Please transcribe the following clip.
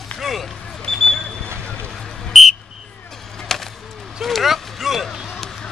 Good. Yep, good.